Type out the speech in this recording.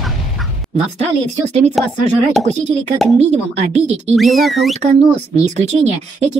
В Австралии все стремится вас сожрать, укусить или как минимум обидеть, и милаха утконос не исключение. Эти